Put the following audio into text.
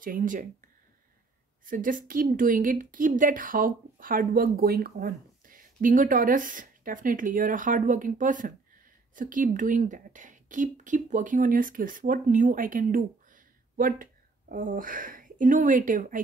Changing. So just keep doing it. Keep that hard work going on. Being a Taurus, definitely you're a hardworking person. So keep doing that. Keep working on your skills. What new I can do? What innovative I